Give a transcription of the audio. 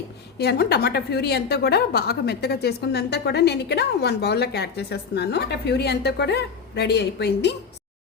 టమాటా puree అంతా కూడా బాగా మెత్తగా చేసుకుందంతా కూడా నేను ఇక్కడ 1 బౌల్లోకి యాడ్ చేసేస్తున్నాను. టమాటా ప్యూరీ అంతా కూడా రెడీ అయిపోయింది.